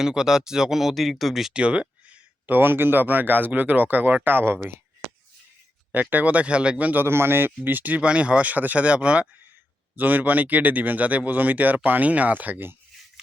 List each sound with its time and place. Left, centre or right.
0.0 s speech: centre
1.5 s speech: right
2.5 s speech: right
5.9 s speech: right
7.0 s speech: right
8.0 s speech: right
9.9 s speech: right